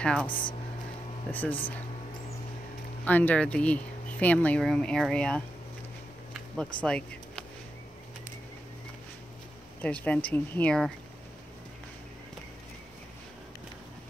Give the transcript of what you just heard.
House. This is under the family room area. Looks like there's venting here.